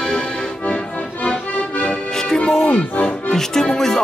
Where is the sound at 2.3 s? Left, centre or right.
Centre.